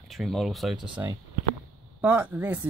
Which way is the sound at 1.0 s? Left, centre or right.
Centre.